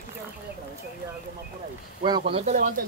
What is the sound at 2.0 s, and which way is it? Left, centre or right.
Speech, centre.